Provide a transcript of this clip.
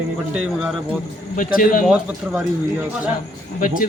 وٹے وغیرہ بہت۔ کہندے بچے دا بہت پتھر باری ہوئی ہے اوتھے۔ بچے۔